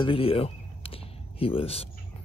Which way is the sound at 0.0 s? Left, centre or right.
Centre.